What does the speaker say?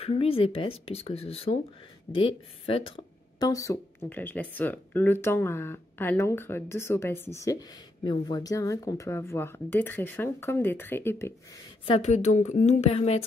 Plus épaisses puisque ce sont des feutres pinceaux. Donc là, je laisse le temps à l'encre de s'opacifier, mais on voit bien qu'on peut avoir des traits fins comme des traits épais. Ça peut donc nous permettre